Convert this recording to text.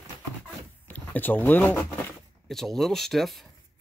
It's a little stiff.